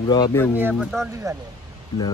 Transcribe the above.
ဒီးမ့ၣ်အူ